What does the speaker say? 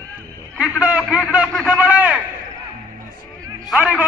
खींच दो, खींच दो, पीछे बढ़े। Very good.